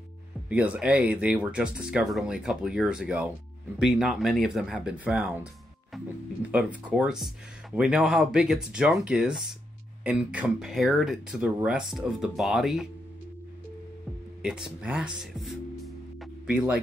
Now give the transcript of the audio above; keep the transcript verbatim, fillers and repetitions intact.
Because A, they were just discovered only a couple years ago, and B, not many of them have been found. But of course, we know how big its junk is, and compared to the rest of the body, it's massive. Be like